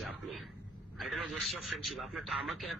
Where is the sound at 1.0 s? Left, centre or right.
Centre.